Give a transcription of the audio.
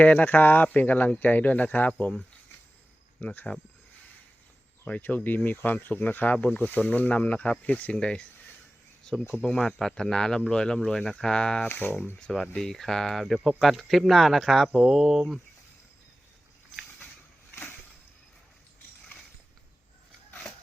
ร์นะครับ เป็นกำลังใจด้วยนะครับผม นะครับ ขอให้โชคดีมีความสุขนะครับบุญกุศลหนุนนำนะครับ คิดสิ่งใด สมความมุ่งมา่ปรารถนาร่ำรวยร่ำรวยนะครับผมสวัสดีครับ เดี๋ยวพบกันคลิปหน้านะครับผม